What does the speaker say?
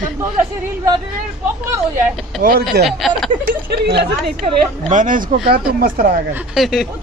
संतोष ऐसी रील बनाते हुए पॉपुलर हो जाए। और क्या, रील ऐसे देखते रहे। मैंने इसको कहा तुम मस्त रहा कर।